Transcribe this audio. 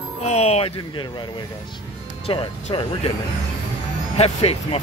Oh, I didn't get it right away, guys. It's all right. It's all right. We're getting it. Have faith, my